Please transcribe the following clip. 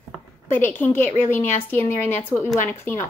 But it can get really nasty in there, and that's what we want to clean out.